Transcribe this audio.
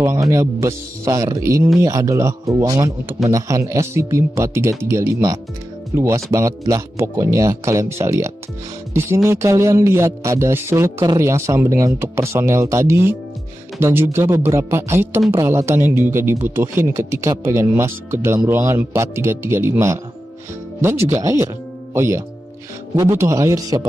Ruangannya besar. Ini adalah ruangan untuk menahan SCP-4335. Luas banget lah pokoknya, kalian bisa lihat. Di sini kalian lihat ada shulker yang sama dengan untuk personel tadi, dan juga beberapa item peralatan yang juga dibutuhin ketika pengen masuk ke dalam ruangan 4335. Dan juga air. Oh iya, gue butuh air, siapa